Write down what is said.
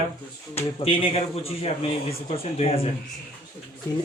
3/11/25-এ আপনি রিসিভ করছেন 2000।